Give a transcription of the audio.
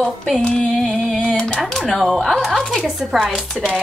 Open. I don't know. I'll take a surprise today.